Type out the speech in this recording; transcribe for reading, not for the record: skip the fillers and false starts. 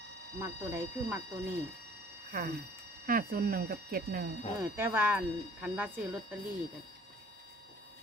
มักตัวใดคือมักตัวนี้ ค่ะ501กับ71 เออ แต่ว่าคันว่าซื้อลอตเตอรี่ก็